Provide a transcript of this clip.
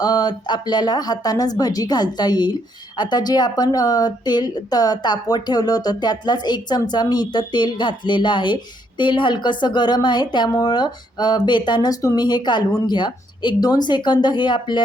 आपल्याला हातानंच भजी घालता येईल. आता जे आपण तेल तापवत ठेवलं होतं त्यातलाच एक चमचा मी इथं तेल घातलेलं आहे. तेल हलकंसं गरम आहे, त्यामुळं बेतानंच तुम्ही हे कालवून घ्या. 1-2 सेकंद हे आपल्या.